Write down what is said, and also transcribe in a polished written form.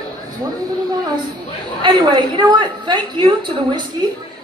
Anyway, you know what? Thank you to the whiskey.